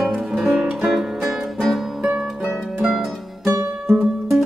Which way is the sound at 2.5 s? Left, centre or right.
Centre.